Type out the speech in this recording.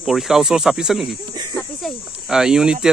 পৰীক্ষা ওচৰ চাপিছে নেকি? চাপিছেহি। Unit test.